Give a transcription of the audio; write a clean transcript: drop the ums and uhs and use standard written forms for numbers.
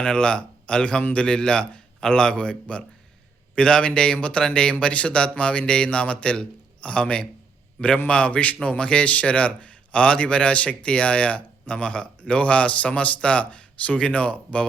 അൽഹംദുലില്ലാ, അള്ളാഹു അക്ബർ. പിതാവിന്റെയും പുത്രന്റെയും പരിശുദ്ധാത്മാവിന്റെയും നാമത്തിൽ ആമേൻ. ബ്രഹ്മ വിഷ്ണു മഹേശ്വരർ ആദിപരാശക്തിയായ നമഃ. ലോഹ സമസ്ത സുഖിനോ ഭവ.